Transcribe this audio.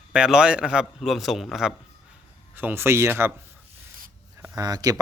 800นะครับ รวมส่งนะครับ ส่งฟรีนะครับ เก็บ